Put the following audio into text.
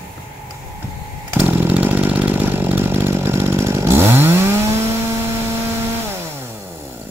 (no speech)